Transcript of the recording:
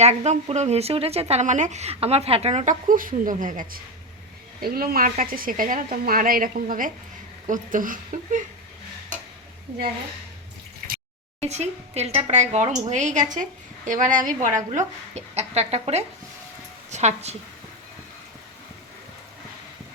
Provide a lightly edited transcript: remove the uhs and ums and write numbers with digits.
একদম পুরো ভেসে উঠেছে, তার মানে আমার ফ্যাটানোটা খুব সুন্দর হয়ে গেছে। এগুলো মার কাছে শেখা, জানো তো, মারা এরকমভাবে করতো। যাই হোক, তেলটা প্রায় গরম হয়েই গেছে। এবারে আমি বড়াগুলো একটা একটা করে ছাড়ছি।